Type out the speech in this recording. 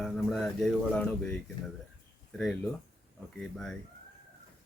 നമ്മുടെ ജൈവവളമാണ് ഉപയോഗിക്കുന്നത്. ഇത്രയേ ഉള്ളൂ. Okay, bye.